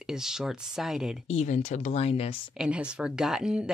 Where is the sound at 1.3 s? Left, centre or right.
Left.